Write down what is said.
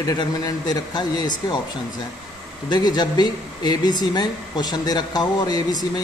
Determinant दे रखा है, ये इसके ऑप्शंस हैं। तो देखिए जब भी ABC में क्वेश्चन दे रखा हो और ABC में।